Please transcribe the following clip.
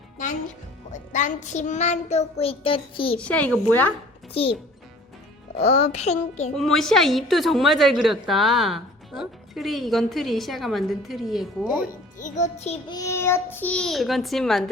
난 집 만들고 있어, 집. 시아, 이거 뭐야? 집. 펭귄. 어머, 시아 입도 정말 잘 그렸다. 응? 트리, 이건 트리, 시아가 만든 트리이고. 이거 집이에요, 집. 그건 집 만든.